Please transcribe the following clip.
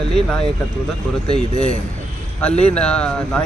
ಅಲ್ಲಿ ನಾಯಕತ್ವದ ಕೊರತೆ ಇದೆ. ಅಲ್ಲಿ.